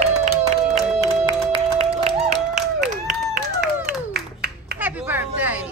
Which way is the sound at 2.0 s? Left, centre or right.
Right.